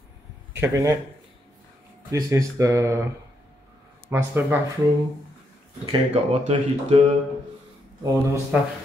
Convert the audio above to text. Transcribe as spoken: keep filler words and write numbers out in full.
Cabinet. This is the master bathroom. Okay, got water heater, all those stuff.